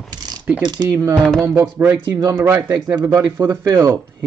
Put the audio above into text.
Pick your team, one box break. Teams on the right. Thanks everybody for the fill.